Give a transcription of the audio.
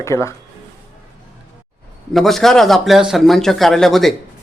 केला. नमस्कार, आज आपल्या सन्मानच्या कार्यालयामध्ये.